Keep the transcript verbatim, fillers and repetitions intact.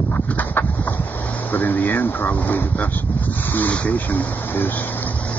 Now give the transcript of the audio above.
But in the end, probably the best communication is.